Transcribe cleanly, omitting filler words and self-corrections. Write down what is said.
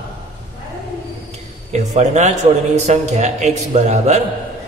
કે ફળના છોડની સંખ્યા એક્સ બરાબર.